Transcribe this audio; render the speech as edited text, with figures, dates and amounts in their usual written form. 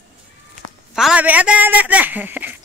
ফালাবে, দে দে দে।